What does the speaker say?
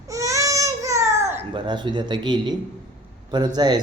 बरं, असू दे, आता गेली, परत जायचं.